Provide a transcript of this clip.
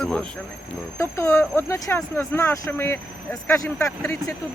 Вивозили. Да. Тобто одночасно з нашими, скажімо так, 31